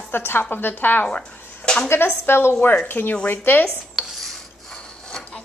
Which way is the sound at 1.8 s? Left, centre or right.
Left.